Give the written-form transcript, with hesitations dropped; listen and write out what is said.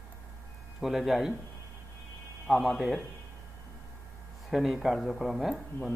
চলে যাই আমাদের শ্রেণী কার্যক্রমে।